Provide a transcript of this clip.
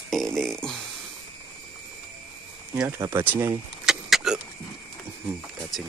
Ini ada bajingnya ini. Bajing.